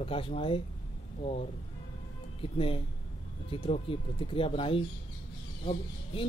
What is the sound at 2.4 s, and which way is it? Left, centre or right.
Speech, left.